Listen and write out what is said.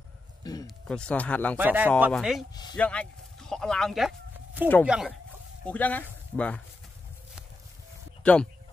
កូនសិស្សហាត់ឡើងសក់សបាទ នេះយើងអាចថក់ឡើងចេះពុះចឹងពុះចឹងណា បាទចំ។